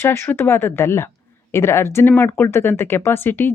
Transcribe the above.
ಶಾಶ್ವತವಾದದ್ದಲ್ಲ. ಇದರ ಅರ್ಜನೆ ಮಾಡ್ಕೊಳ್ತಕ್ಕಂಥ ಕೆಪಾಸಿಟಿ.